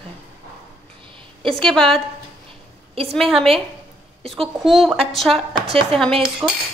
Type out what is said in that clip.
इसके बाद इसमें हमें इसको खूब अच्छे से हमें इसको।